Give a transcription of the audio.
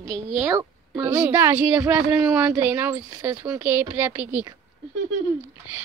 De eu? Mă vezi? Și da, și de fratele meu Andrei, n-au să spun că e prea pitic.